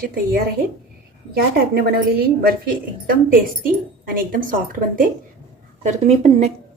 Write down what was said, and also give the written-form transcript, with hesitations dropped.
तयार आहे. या टाईपने बनवलेली बर्फी एकदम टेस्टी आणि एकदम सॉफ्ट बनते. तर तुम्ही पण नक्की.